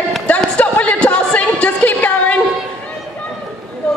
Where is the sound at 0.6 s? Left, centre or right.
Left.